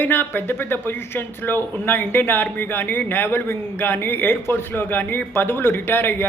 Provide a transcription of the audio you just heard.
అయినా పెద్ద పెద్ద పొజిషన్స్లో ఉన్న ఇండియన్ ఆర్మీ కానీ, నేవల్ వింగ్ కానీ, ఎయిర్ ఫోర్స్లో కానీ పదవులు రిటైర్ అయ్యాక.